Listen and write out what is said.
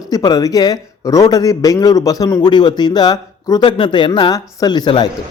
ವೃತ್ತಿಪರರಿಗೆ ರೋಟರಿ ಬೆಂಗಳೂರು ಬಸವನಗುಡಿ ವತಿಯಿಂದ ಕೃತಜ್ಞತೆಯನ್ನು ಸಲ್ಲಿಸಲಾಯಿತು.